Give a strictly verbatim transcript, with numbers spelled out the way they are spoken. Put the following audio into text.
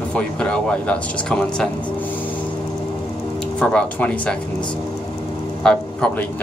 Before you put it away. That's just common sense. For about twenty seconds. I probably